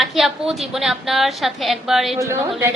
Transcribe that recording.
রাখি আপু, জীবনে আপনার সাথে একবারের জন্য হলেও।